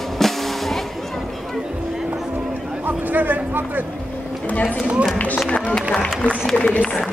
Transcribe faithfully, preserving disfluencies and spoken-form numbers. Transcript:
Ein herzlichen Dankeschön an die Trachtenmusikkapelle Sankt.